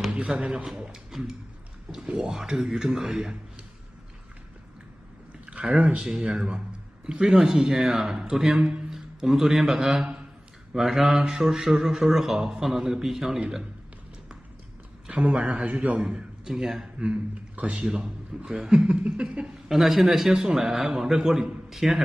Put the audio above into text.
第三天就好了。哇，这个鱼真可以，还是很新鲜是吧？非常新鲜呀！我们昨天把它晚上收拾好，放到那个冰箱里的。他们晚上还去钓鱼。今天。嗯，可惜了。对，让他现在先送来，往这锅里添还。